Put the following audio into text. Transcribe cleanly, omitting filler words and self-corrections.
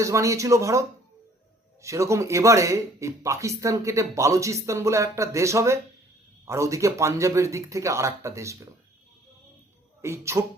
বানিয়েছিল ভারত, সেরকম এবারে এই পাকিস্তান কেটে বালুচিস্তান বলে একটা দেশ হবে, আর ওদিকে পাঞ্জাবের দিক থেকে আর একটা দেশ বেরোবে। এই ছোট্ট।